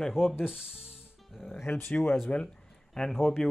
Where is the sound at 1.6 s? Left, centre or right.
Left.